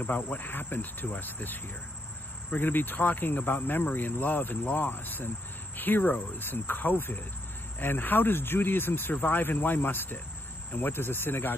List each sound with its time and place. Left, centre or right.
0.0 s speech: left